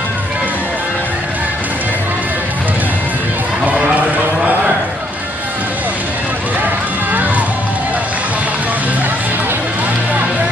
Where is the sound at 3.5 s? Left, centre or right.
Right.